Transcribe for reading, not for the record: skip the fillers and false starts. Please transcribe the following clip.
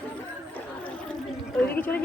ওইদিকে চলে।